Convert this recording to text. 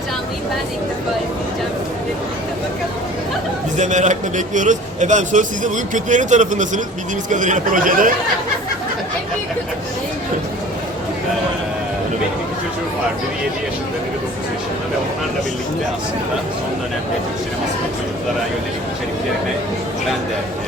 Heyecanlıyım. Ben de ilk defa izleyeceğim sizinle birlikte, bakalım. Biz de merakla bekliyoruz. Efendim, söz sizde, bugün kötülerin tarafındasınız bildiğimiz kadarıyla projede. En büyük kötü. Benim iki çocuğum var. Biri 7 yaşında, biri 9 yaşında ve onlarla birlikte aslında son dönemde Türk sinemasının çocuklara yönelik içeriklerini ben de